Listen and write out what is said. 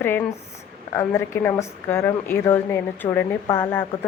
Friends, అందరికీ నమస్కారం. ఈరోజు నేను చూడండి పాలాకుతో.